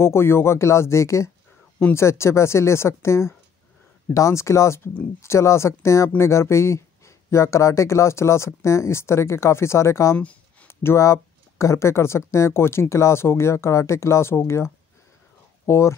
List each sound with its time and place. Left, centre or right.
0.0 s speech: left
10.1 s a sound: centre
10.7 s speech: left